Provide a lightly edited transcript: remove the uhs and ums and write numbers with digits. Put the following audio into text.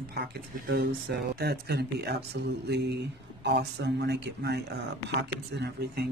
Pockets with those, so that's going to be absolutely awesome when I get my pockets and everything.